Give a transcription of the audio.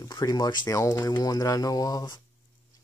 Pretty much the only one that I know of.